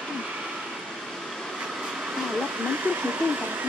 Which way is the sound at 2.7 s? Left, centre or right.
Right.